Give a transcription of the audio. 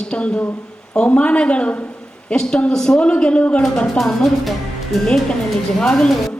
ಎಷ್ಟೊಂದು ಅವಮಾನಗಳು, ಎಷ್ಟೊಂದು ಸೋಲು ಗೆಲುವುಗಳು ಬರ್ತಾವ ಅನ್ನೋದಕ್ಕೆ ಈ ಲೇಖನ ನಿಜವಾಗಲೂ.